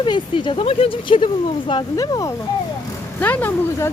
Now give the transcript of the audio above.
Besleyeceğiz ama önce bir kedi bulmamız lazım, değil mi oğlum? Evet. Nereden bulacağız?